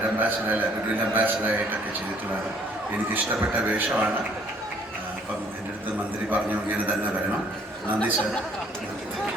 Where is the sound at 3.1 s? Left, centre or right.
Right.